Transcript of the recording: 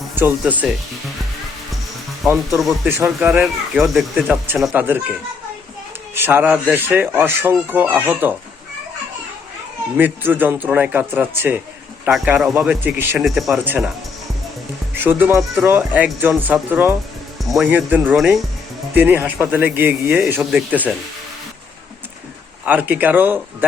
চলতেছে। অন্তর্বর্তী সরকারের কেউ দেখতে যাচ্ছে না তাদেরকে। সারা দেশে অসংখ্য আহত মৃত্যু যন্ত্রণায় কাতরাচ্ছে, টাকার অভাবে চিকিৎসা নিতে পারছে না। শুধুমাত্র একজন ছাত্র মহিউদ্দিন রনি, তিনি হাসপাতালে গিয়ে গিয়ে এসব দেখতেছেন। আর কি কারো।